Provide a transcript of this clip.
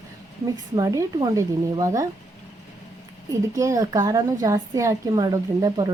Mix ಮಾಡಿ ಇಟ್ಕೊಂಡಿದ್ದೀನಿ. ಇವಾಗ ಇದಕ್ಕೆ ಖಾರನೂ ಜಾಸ್ತಿ ಹಾಕಿ ಮಾಡೋದ್ರಿಂದ.